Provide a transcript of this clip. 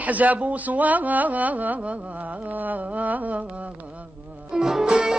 حزاب وصواب.